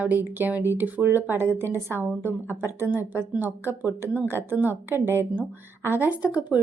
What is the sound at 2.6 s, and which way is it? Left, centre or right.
Speech, right.